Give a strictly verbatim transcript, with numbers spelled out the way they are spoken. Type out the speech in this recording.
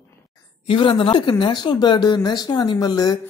இவர் அந்த நாட்டுக்கு national bird, national animal.